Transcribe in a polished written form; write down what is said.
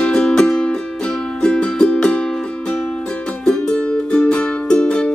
(no speech)